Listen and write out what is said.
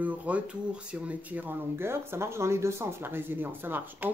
Retour si on étire en longueur. Ça marche dans les deux sens, la résilience. Ça marche en